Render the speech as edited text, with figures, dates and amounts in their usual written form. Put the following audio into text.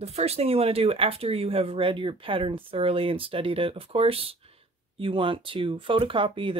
The first thing you want to do after you have read your pattern thoroughly and studied it, of course, you want to photocopy